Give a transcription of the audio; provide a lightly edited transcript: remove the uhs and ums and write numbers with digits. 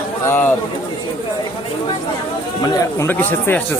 মানে ওনারা কি স্বেচ্ছায় আসছে?